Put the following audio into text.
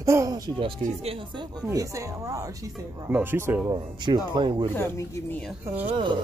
She got scared. She scared herself. Yeah. You said raw or she said raw? No, she said raw. She was playing with it. Come and give me a hug.